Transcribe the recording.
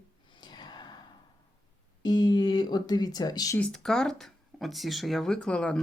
І от дивіться, 6 карт, оці, що я виклала.